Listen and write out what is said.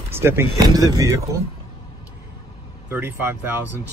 Stepping into the vehicle, 35,000.